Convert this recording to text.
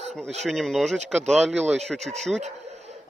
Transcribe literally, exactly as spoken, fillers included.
Еще немножечко, да, Лила, еще чуть-чуть.